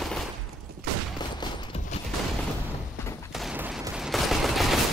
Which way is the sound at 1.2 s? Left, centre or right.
Centre.